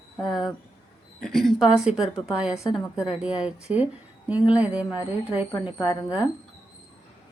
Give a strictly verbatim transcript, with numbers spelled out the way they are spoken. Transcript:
பாசிப்பருப்பு பாயாசம் நமக்கு ரெடி ஆயிடுச்சு. நீங்களும் இதே மாதிரி ட்ரை பண்ணி பாருங்கள்.